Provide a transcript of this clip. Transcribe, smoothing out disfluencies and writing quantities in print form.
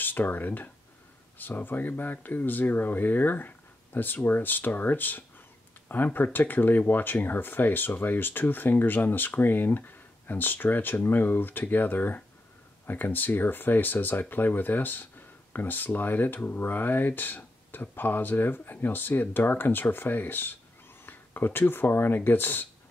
Started. So if I get back to 0 here, that's where it starts. I'm particularly watching her face, so if I use two fingers on the screen and stretch and move together, I can see her face as I play with this. I'm going to slide it right to positive, and you'll see it darkens her face. Go too far and it gets